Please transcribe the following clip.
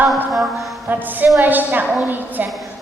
Okno patrzyłeś na ulicę.